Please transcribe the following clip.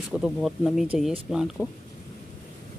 इसको तो बहुत नमी चाहिए इस प्लांट को।